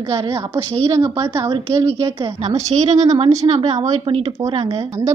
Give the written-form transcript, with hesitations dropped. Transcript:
இருக்காரு. அப்போ ஷெய்ரங்க பார்த்து அவர் கேள்வி கேட்க நம்ம ஷெய்ரங்க அந்த மனுஷனை அப்படியே அவாய்ட் பண்ணிட்டு போறாங்க. அந்த